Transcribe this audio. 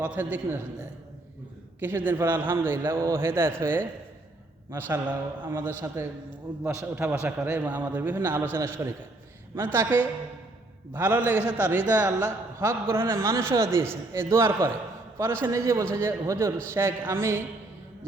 পথের দিক নির্দেশনা দেয়। কিছুদিন পর আলহামদুলিল্লাহ ও হেদায়েত হয়ে মাশাআল্লাহ আমাদের সাথে উঠা বসা করে এবং আমাদের বিভিন্ন আলোচনার শরিক হয়। মানে তাকে ভালো লেগেছে, তার হৃদয় আল্লাহ হক গ্রহণের মানসিকতা দিয়েছে এই দোয়ার পরে। পরে সে নিজে বলছে যে হুজুর শেখ, আমি